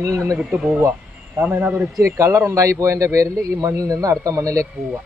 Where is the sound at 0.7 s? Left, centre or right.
Right.